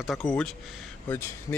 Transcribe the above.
Úgy, hogy